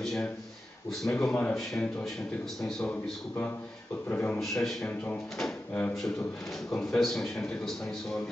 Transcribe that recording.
Gdzie 8 maja w święto świętego Stanisława Biskupa odprawiał mszę świętą przed konfesją świętego Stanisława.